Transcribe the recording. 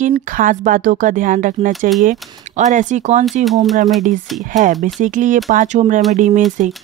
किन खास बातों का ध्यान रखना चाहिए और ऐसी कौन सी होम रेमेडीज है। बेसिकली ये 5 होम रेमेडी में से।